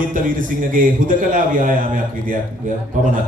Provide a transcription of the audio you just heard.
වීරසිංහගේ හුදකලා ව්‍යායාමයක් විදියක් පමණක්.